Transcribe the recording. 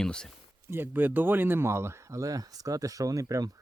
Мінуси. Якби доволі немало, але сказати, що вони прям.